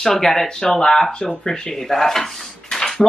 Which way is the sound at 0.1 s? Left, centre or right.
Centre.